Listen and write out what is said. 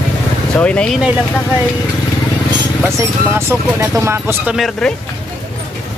So hinahinay lang ta kay basig mga suko na itong mga customer dre.